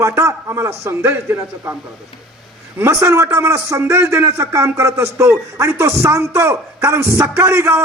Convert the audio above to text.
वाटा आम्हाला संदेश देण्याचं काम करत असतो. मसनवाटा आम्हाला संदेश देण्याचं काम करत असतो आणि तो सांगतो, कारण सकाळी गावात.